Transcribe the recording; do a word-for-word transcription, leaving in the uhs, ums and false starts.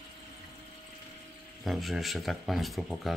Także jeszcze tak Państwu pokażę.